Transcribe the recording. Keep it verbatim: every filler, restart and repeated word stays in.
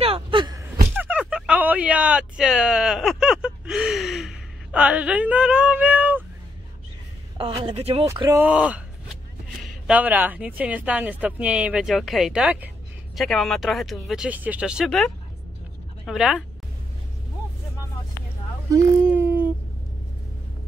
O ja cię! Ale żeś narobił! O, ale będzie mokro! Dobra, nic się nie stanie, stopnieje i będzie okej, tak? Czekaj, mama trochę tu wyczyści jeszcze szyby. Dobra? Mów, że mama odśnieżała. Mm.